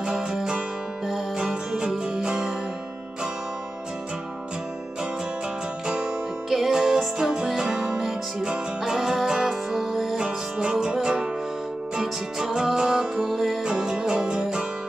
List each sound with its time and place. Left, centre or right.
0.0 s music: centre
6.5 s music: centre
10.1 s music: centre